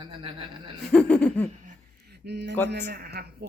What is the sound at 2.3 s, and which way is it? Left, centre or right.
A man's voice, right.